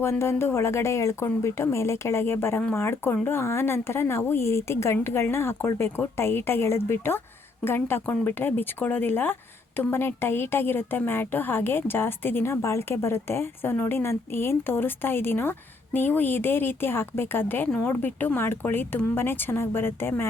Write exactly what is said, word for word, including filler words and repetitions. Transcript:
ಒಂದೊಂದು ಒಳಗಡೆ ಎಳ್ಕೊಂಡ್ಬಿಟ್ಟು ಮೇಲೆ ಕೆಳಗೆ ಬರಂಗೆ ಮಾಡಿಕೊಂಡು ಆ ನಂತರ ನಾವು ಈ ರೀತಿ ಗಂಟುಗಳನ್ನ ಹಾಕ್ಕೊಳ್ಬೇಕು. ಟೈಟಾಗಿ ಎಳೆದ್ಬಿಟ್ಟು ಗಂಟು ಹಾಕ್ಕೊಂಡ್ಬಿಟ್ರೆ ಬಿಚ್ಕೊಳ್ಳೋದಿಲ್ಲ, ತುಂಬಾ ಟೈಟಾಗಿರುತ್ತೆ ಮ್ಯಾಟು, ಹಾಗೆ ಜಾಸ್ತಿ ದಿನ ಬಾಳಿಕೆ ಬರುತ್ತೆ. ಸೊ ನೋಡಿ, ನಾನು ಏನು ತೋರಿಸ್ತಾ ಇದ್ದೀನೋ ನೀವು ಇದೇ ರೀತಿ ಹಾಕಬೇಕಾದ್ರೆ ನೋಡಿಬಿಟ್ಟು ಮಾಡ್ಕೊಳ್ಳಿ, ತುಂಬಾ ಚೆನ್ನಾಗಿ ಬರುತ್ತೆ ಮ್ಯಾಟ್.